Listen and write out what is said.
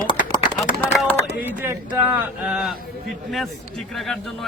আপনারাও এই যে একটা ফিটনেস ঠিক রাখার জন্য।